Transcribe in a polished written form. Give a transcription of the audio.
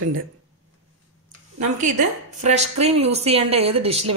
ഉണ്ട്. നമുക്കിത് fresh cream use ചെയ്യേണ്ട ഏത് ഡിഷിൽ.